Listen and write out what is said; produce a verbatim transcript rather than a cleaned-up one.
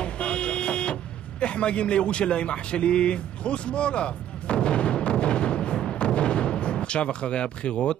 איך מגיעים לירושלים, אח שלי? קחו שמאלה. עכשיו אחרי הבחירות.